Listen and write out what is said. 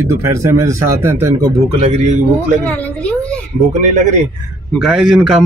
दोपहर से मेरे साथ हैं तो इनको भूख लग रही है। भूख लग रही? भूख नहीं लग रही गाइस। इनका।